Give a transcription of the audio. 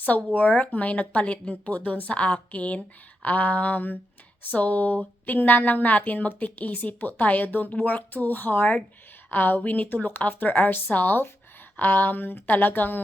Sa work, may nagpalit din po doon sa akin. So, tingnan lang natin, mag-take easy po tayo. Don't work too hard. We need to look after ourselves. Talagang